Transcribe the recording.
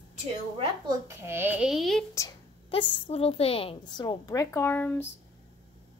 To replicate this little thing, this little brick arms.